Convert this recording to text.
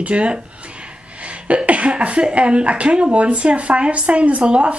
Do it. I kind of want to say a fire sign. There's a lot of